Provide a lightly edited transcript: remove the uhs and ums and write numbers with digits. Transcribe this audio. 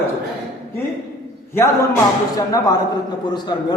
की ह्या दोन महापुरुषांना भारतरत्न पुरस्कार मिळाला.